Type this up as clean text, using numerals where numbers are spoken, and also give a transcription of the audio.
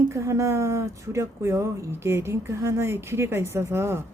링크 하나 줄였고요. 이게 링크 하나의 길이가 있어서.